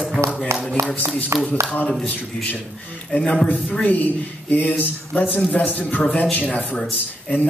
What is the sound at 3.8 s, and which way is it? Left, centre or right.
Speech, left.